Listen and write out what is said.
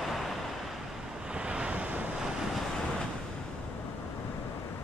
(no speech)